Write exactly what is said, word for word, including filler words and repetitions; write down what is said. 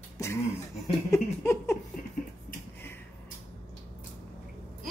Mm.